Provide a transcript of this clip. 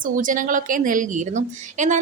സൂചനകളൊക്കെ നൽകിയിരുന്നു. എന്നാൽ